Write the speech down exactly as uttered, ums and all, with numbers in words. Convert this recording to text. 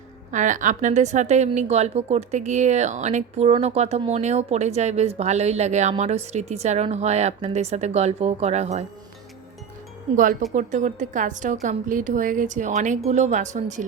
আর আপনাদের সাথে এমনি গল্প করতে গিয়ে অনেক পুরনো কথা মনেও পড়ে যায়, বেশ ভালোই লাগে, আমারও স্মৃতিচারণ হয়, আপনাদের সাথে গল্পও করা হয়। গল্প করতে করতে কাজটাও কমপ্লিট হয়ে গেছে। অনেকগুলো বাসন ছিল।